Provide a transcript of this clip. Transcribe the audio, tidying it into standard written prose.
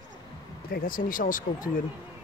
Kijk, dat zijn die zandsculpturen.